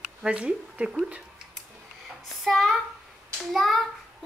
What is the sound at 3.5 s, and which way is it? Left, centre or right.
Speech, centre.